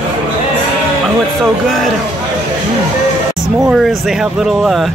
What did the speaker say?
Oh, it's so good. S'mores, they have little